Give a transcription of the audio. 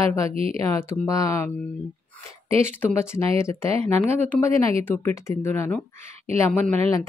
ಖಾರವಾಗಿ ತುಂಬ ಟೇಸ್ಟ್ ತುಂಬ ಚೆನ್ನಾಗಿರುತ್ತೆ. ನನಗಂತೂ ತುಂಬ ದಿನ ಆಗಿತ್ತು ಉಪ್ಪಿಟ್ಟು ತಿಂದು. ನಾನು ಇಲ್ಲಿ ಅಮ್ಮನ ಮನೇಲಿ ನನ್ನ.